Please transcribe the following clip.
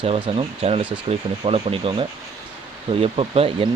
சேவா சங்கம் சேனலை சப்ஸ்கிரைப் பண்ணி ஃபாலோ பண்ணிக்கோங்க. ஸோ எப்பப்போ என்ன.